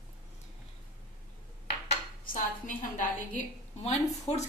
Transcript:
साथ में हम डालेंगे 1/4।